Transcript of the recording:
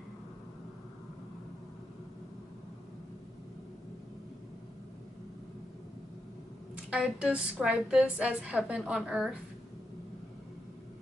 I describe this as heaven on earth.